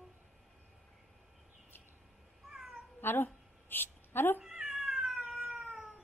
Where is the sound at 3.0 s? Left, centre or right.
Left.